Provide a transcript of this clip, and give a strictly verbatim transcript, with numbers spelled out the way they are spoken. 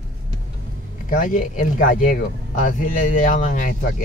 Calle El Gallego, así le llaman a esto aquí.